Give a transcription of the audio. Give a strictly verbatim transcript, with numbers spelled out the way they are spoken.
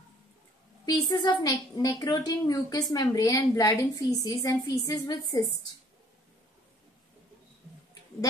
Pieces of ne- necrotic mucous membrane and blood in feces and feces with cyst.